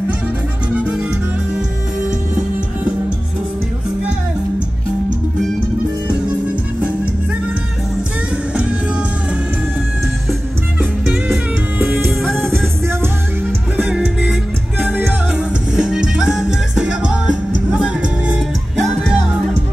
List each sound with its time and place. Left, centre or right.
0.7 s music: right
14.8 s music: right
15.7 s music: centre
18.8 s music: centre